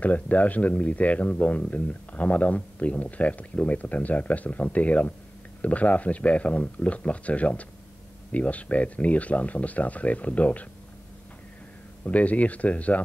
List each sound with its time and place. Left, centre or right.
0.0 s speech: left
12.0 s speech: left